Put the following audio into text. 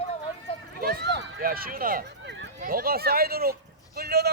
이거 야 시윤아, 너가 사이드로 끌려나.